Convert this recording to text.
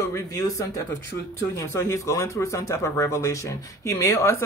reveal some type of truth to him. So he's going through some type of revelation. He may also